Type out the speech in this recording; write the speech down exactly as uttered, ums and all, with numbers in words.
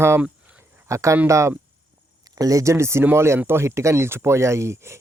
అఖండ, legend సినిమాలు ఎంతో హిట్గా నిలిచిపోయాయి.